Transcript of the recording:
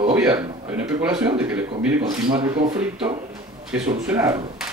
Gobierno. Hay una especulación de que les conviene continuar el conflicto que solucionarlo.